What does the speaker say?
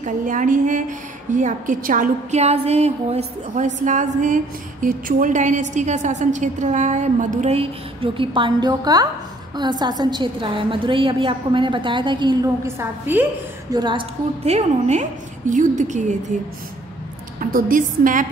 कल्याणी है, ये आपके चालुक्याज हैं, होयसलाज हैं, ये चोल डायनेस्टी का शासन क्षेत्र रहा है। मदुरई जो कि पांड्यों का शासन क्षेत्र रहा है। मदुरई अभी आपको मैंने बताया था कि इन लोगों के साथ भी जो राष्ट्रकूट थे उन्होंने युद्ध किए थे। तो this map